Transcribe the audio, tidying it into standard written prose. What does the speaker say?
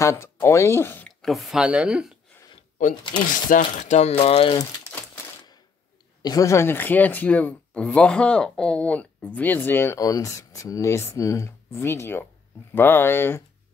Hat euch gefallen und ich sag dann mal, ich wünsche euch eine kreative Woche und wir sehen uns zum nächsten Video. Bye!